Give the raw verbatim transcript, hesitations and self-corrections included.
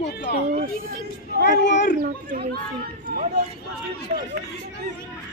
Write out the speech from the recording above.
Not really.